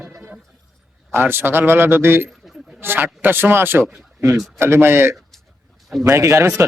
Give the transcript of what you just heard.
আর সকালবেলা যদি 7টার সময় আসো, তাহলে মায়ে কি গার্মেন্টস করে?